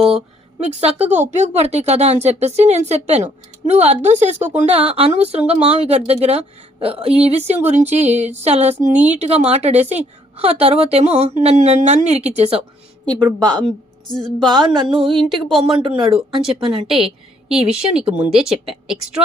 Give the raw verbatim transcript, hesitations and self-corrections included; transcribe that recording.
మీకు చక్కగా ఉపయోగపడతాయి కదా అని చెప్పేసి నేను చెప్పాను. నువ్వు అర్థం చేసుకోకుండా అనవసరంగా మావి గారి దగ్గర ఈ విషయం గురించి చాలా నీట్గా మాట్లాడేసి ఆ తర్వాత ఏమో నన్ను నన్ను ఇరికిచ్చేసావు. ఇప్పుడు బా బా నన్ను ఇంటికి పొమ్మంటున్నాడు అని చెప్పానంటే, ఈ విషయం నీకు ముందే చెప్పా, ఎక్స్ట్రా.